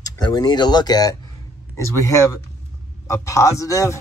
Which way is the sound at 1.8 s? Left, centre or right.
Left.